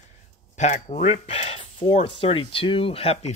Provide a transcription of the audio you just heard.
Pack rip 432. Happy